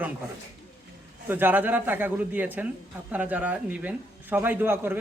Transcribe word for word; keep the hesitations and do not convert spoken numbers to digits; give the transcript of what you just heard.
করা। তো যারা যারা টাকাগুলো দিয়েছেন, আপনারা যারা নেবেন সবাই দোয়া করবেন।